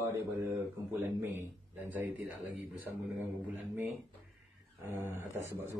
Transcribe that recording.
Daripada kumpulan May dan saya tidak lagi bersama dengan kumpulan May atas sebab-sebab.